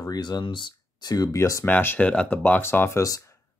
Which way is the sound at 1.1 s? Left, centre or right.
Left.